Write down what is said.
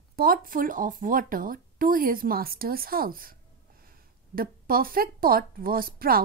Pot full of water to his master's house. The perfect pot was proud.